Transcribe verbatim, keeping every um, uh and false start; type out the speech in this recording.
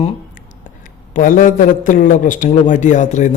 പലതരത്തിലുള്ള പ്രശ്നങ്ങളുമായിട്ട് യാത്ര ചെയ്യുന്ന.